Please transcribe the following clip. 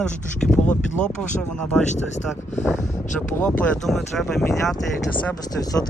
Вже трошки підлопавши, вона, бачите, ось так вже полопала. Я думаю, треба міняти як для себе 100%.